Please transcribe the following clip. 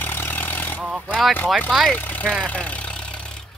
ออกแล้วให้ถอยไป